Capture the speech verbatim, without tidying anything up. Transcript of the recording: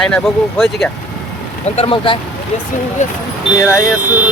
काय नाही, बघू. होय क्या नंतर मग काय? मेरा येसू.